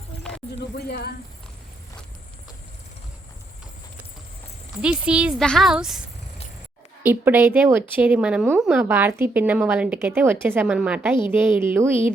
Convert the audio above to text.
This is the house. ఇప్పుడైతే వచ్చేది మనము మా భారతీ పిన్నమ్మ వాళ్ళ ఇంటికైతే వచ్చేసామన్నమాట. ఇదే ఇల్లు.